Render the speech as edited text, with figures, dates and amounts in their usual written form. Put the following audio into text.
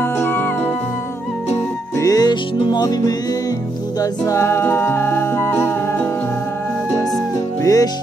Peixe no movimento das águas, peixe.